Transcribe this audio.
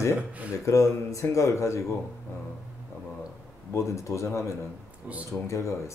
근데 그런 생각을 가지고 아마 뭐든지 도전하면은 좋은 결과가 있을.